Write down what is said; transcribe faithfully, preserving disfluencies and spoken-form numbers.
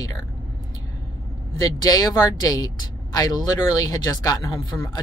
The day of our date, I literally had just gotten home from a